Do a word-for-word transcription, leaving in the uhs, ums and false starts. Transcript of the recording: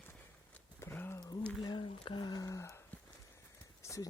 Прогулянка. Сьогодні.